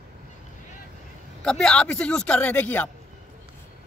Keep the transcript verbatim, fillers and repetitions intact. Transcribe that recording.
कभी आप इसे यूज कर रहे हैं, देखिए आप।